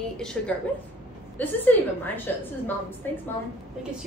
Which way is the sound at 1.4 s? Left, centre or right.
Centre.